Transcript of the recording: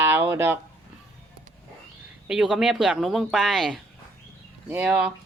วดอก ไปอยู่กับแม่เผือกหนูมึงไป เดี๋ยว